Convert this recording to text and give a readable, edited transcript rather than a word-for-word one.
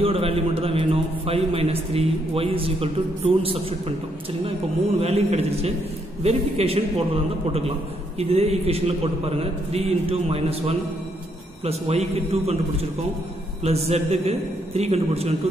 ஒய்யோட வேல்யூ மட்டும் தான் வேணும். 5 minus 3 y is equal to 2ன்னு substitute பண்ணிட்டோம். சரிங்களா? இப்போ மூணு வேல்யூ கிடைச்சிருச்சு. வெரிஃபிகேஷன் போடுறதா இருந்தால் போட்டுக்கலாம். இதே ஈக்குவேஷனில் போட்டு பாருங்கள். 3 into -1 plus ஒய்க்கு 2 கண்டுபிடிச்சிருக்கோம், ப்ளஸ் ஜெட்டுக்கு 3 கண்டுபிடிச்சிருக்கோம். 2.